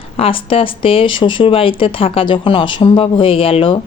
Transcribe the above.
আস্তে আস্তে শ্বশুর বাড়িতে থাকা যখন অসম্ভব হয়ে গেল,